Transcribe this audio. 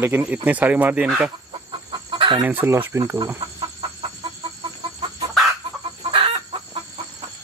लेकिन इतनी सारी मार दी, इनका फाइनेंशियल लॉस भी इनका हुआ।